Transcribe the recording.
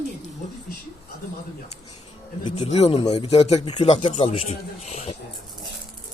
Modif işi adım adım yapılır. Bitirdi dondurmayı. Bir tane tek bir külah tek kalmıştı.